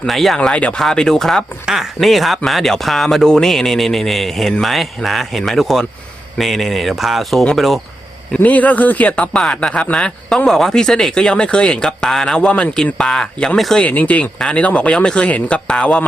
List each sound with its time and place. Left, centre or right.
0.0 s speech: centre
0.3 s speech: centre
8.4 s speech: centre
13.8 s speech: centre